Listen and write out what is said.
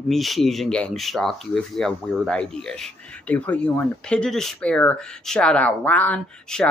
Me sees and gang stalk you if you have weird ideas. They put you in the pit of despair. Shout out Ron. Shout